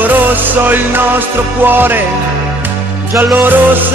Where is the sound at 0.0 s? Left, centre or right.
Right.